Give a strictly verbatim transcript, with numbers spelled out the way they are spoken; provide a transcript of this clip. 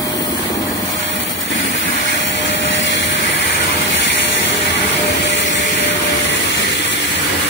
(no speech)